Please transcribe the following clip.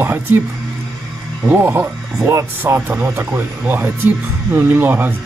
Логотип, лого Влад Сатан. Вот такой логотип, ну, немного.